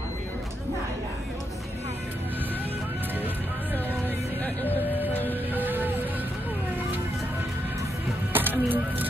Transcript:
So we are in the plane. I mean,